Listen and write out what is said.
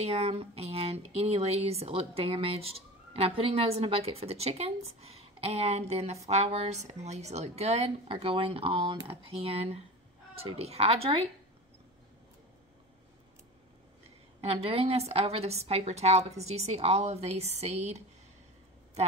And any leaves that look damaged. And I'm putting those in a bucket for the chickens. And then the flowers and the leaves that look good are going on a pan to dehydrate. And I'm doing this over this paper towel because do you see all of these seed?